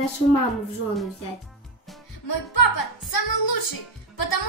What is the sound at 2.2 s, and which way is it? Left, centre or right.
A woman's voice, left.